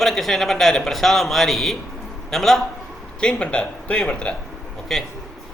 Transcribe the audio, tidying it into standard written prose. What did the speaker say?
கிருஷ்ணன் என்ன பண்ணுறாரு? பிரசாதம் மாதிரி நம்மளா க்ளீன் பண்ணுறாரு, தூய்மைப்படுத்துறாரு. ஓகே.